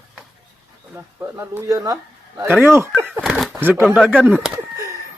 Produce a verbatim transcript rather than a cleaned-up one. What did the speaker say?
Na, pa naluya na. Karyo. Kusog kang dagan.